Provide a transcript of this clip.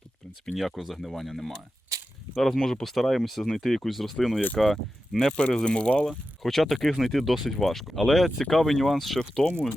Тут, в принципі, ніякого загнивання немає. Зараз, може, постараємося знайти якусь рослину, яка не перезимувала, хоча таких знайти досить важко. Але цікавий нюанс ще в тому,